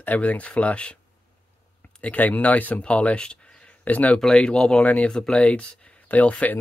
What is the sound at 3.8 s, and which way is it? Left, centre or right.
Speech, left.